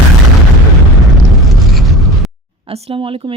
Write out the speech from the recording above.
আসসালামু আলাইকুম।